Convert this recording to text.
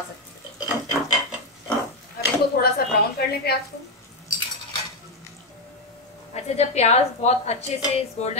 सकते हैं। अब इसको थोड़ा सा ब्राउन कर लें प्याज को। अच्छा, जब प्याज बहुत अच्छे से इस गोल्डन